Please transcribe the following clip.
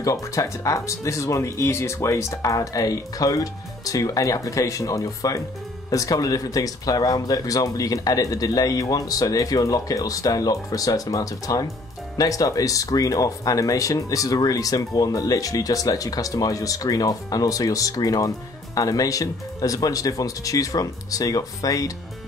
We've got protected apps. This is one of the easiest ways to add a code to any application on your phone. There's a couple of different things to play around with it. For example, you can edit the delay you want so that if you unlock it, it'll stay unlocked for a certain amount of time. Next up is screen off animation. This is a really simple one that literally just lets you customize your screen off and also your screen on animation. There's a bunch of different ones to choose from. So you got fade,